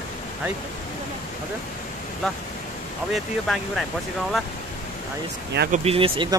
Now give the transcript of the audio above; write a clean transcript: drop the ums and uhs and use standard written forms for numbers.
है। हजुर ल अब यति हो, बाँकी कुरा हामी पछि गरौँला। यहाँको बिजनेस एकदम।